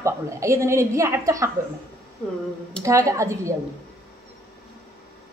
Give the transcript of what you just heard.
Baan u leeyahay, ayadana inay biyaha cabto xaq bay u leedahay. Kaaga adiga yaa weyn.